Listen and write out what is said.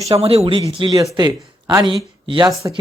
आयुष्यामध्ये उडी घेतलेली असते आणि या सखी.